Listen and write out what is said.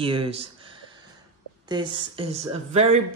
Use. This is a very